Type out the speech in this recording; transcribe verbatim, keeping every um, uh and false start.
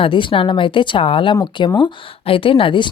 నదీ స్నానం అయితే చాలా ముఖ్యము. అయితే నదీ.